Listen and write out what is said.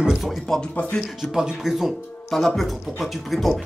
Me sens, il parle du passé, je parle du présent. T'as la peuf, pourquoi tu prétends?